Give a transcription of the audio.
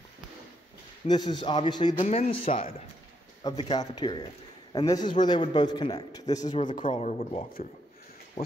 And this is obviously the men's side of the cafeteria. And this is where they would both connect. This is where the crawler would walk through.